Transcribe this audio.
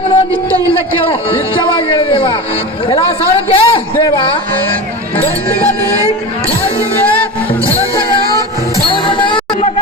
ನಿಷ್ಠೆಯಿಂದ ಕೇಳು. ನಿತ್ಯವಾಗಿ ಹೇಳು ದೇವ. ಎಲ್ಲ ಸಾರಥ್ಯ. ದೇವ. ಗಂಡಿಗಲಿ, ಹೆಣ್ಣಿಗೆ, ಧನಂಜಯ, ಕೌರವ.